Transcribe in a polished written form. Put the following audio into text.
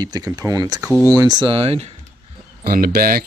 Keep the components cool inside. On the back,